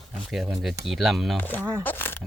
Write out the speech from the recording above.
ลางเทื่อเพิ่นก็กรีดลำเนาะ จ้า